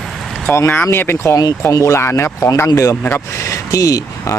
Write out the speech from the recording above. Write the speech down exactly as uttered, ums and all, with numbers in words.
คลองน้ำเนี่ยเป็นคลองคลองโบราณนะครับของดั้งเดิมนะครับ ที่เอ่อ